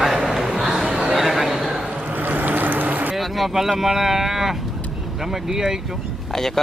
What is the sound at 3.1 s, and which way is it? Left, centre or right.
Speech, centre.